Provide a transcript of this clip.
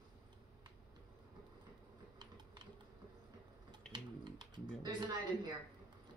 Dude, There's an item here.